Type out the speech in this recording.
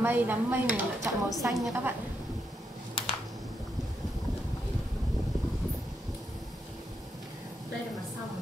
Đám mây mình lựa chọn màu xanh nha các bạn. Đây là mặt sau.